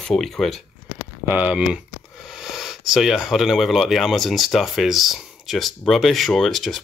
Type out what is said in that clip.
40 quid. So yeah, I don't know whether like the Amazon stuff is just rubbish or it's just